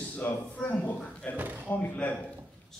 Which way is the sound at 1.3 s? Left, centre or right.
Right.